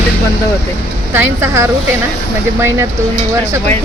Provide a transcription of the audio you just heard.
बंद होते. ताईंचा हा रूट आहे ना, म्हणजे महिन्यातून, वर्षातून.